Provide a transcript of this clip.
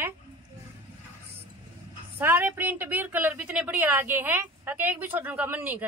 सारे प्रिंट भी, कलर भी इतने बढ़िया आ गए हैं, एक भी छोड़ने का मन नहीं कर।